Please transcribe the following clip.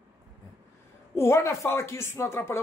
O Horner fala que isso não atrapalhou.